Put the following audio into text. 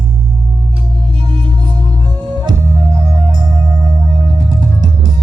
(no speech)